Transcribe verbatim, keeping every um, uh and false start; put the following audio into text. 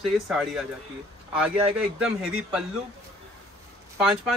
से ये साड़ी आ जाती है। आगे आएगा एकदम हेवी पल्लू, पाँच पाँच।